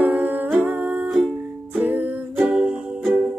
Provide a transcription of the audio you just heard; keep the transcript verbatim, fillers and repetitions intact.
To me.